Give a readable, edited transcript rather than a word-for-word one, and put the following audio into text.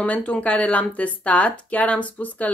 Momentul în care l-am testat, chiar am spus că